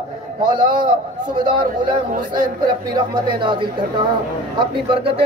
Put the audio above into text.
मौला सूबेदार गुलाम हुसैन पर अपनी रहमतें नाज़िल करना, अपनी बरकतें।